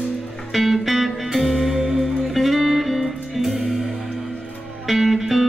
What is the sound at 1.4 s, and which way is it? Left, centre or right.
Music, centre.